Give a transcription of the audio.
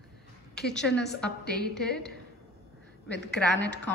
Kitchen is updated with granite.